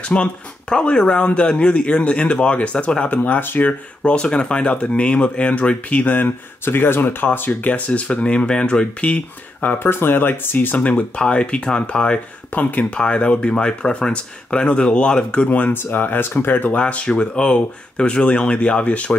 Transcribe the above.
Month, probably around near the end of August. That's what happened last year. We're also going to find out the name of Android P then. So if you guys want to toss your guesses for the name of Android P, personally, I'd like to see something with pie, pecan pie, pumpkin pie. That would be my preference. But I know there's a lot of good ones as compared to last year with O. There was really only the obvious choice.